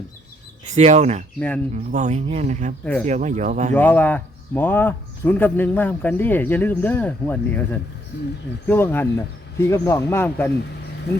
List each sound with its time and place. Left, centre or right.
0.6 s speech: right
1.4 s speech: centre
1.7 s speech: right
3.8 s speech: centre